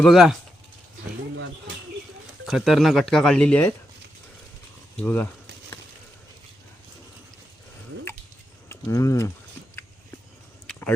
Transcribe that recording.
बघा, खतरनाक अटका काढलेली आहेत. हे बघा.